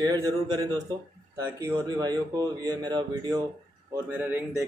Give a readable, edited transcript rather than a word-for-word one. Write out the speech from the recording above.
Share ज़रूर करें दोस्तों, ताकि और भी भाइयों को ये मेरा वीडियो और मेरा रिंग देख।